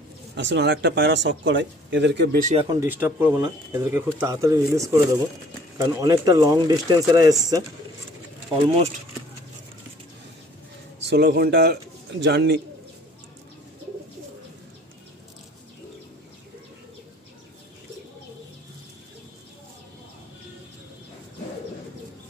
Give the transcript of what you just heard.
আসুন আর একটা পায়রা শখ করাই। এদেরকে বেশি এখন ডিস্টার্ব করবো না, এদেরকে খুব তাড়াতাড়ি রিলিজ করে দেবো, কারণ অনেকটা লং ডিস্টেন্স এরা এসছে, অলমোস্ট 16 ঘন্টা জার্নি।